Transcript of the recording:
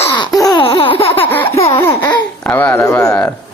আবার আবার।